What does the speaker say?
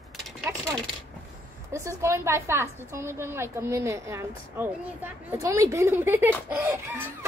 Next one. This is going by fast. It's only been like a minute and oh, it's only been a minute.